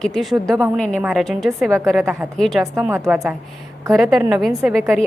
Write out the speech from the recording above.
किती शुद्ध भावनेने महाराजांची सेवा करत आहात हे जास्त महत्त्वाचं आहे. खरं तर नवीन सेवेकरी.